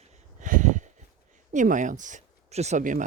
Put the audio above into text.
Nie mając przy sobie